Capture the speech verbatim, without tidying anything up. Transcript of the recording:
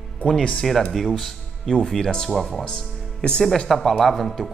Conhecer a Deus e ouvir a sua voz. Receba esta palavra no teu